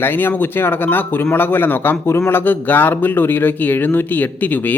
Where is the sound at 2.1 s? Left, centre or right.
Left.